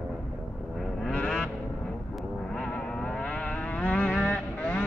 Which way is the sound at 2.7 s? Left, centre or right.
Centre.